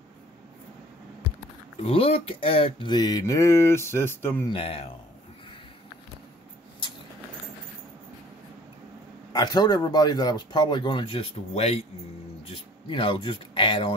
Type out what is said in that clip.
Look at the new system now. I told everybody that I was probably going to just wait and just, you know, just add on.